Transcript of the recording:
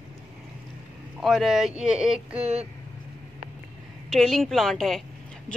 और ये एक ट्रेलिंग प्लांट है।